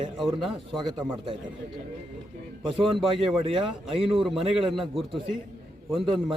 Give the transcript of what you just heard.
ಅವ್ರನ್ನ ಸ್ವಾಗತ ಮಾಡ್ತಾ ಇದ್ದಾರೆ. ಬಸವನ ಬಾಗೇವಾಡಿಯ 500 ಮನೆಗಳನ್ನು ಗುರುತಿಸಿ ಒಂದೊಂದು.